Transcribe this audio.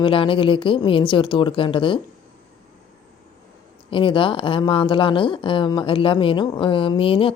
ടൈമിലാണ് ഇതിലേക്ക് മീൻ ചേർത്ത് കൊടുക്കേണ്ടത്. ഇനി ഇതാ മാന്തളാണ് എല്ലാ മീനും. മീൻ.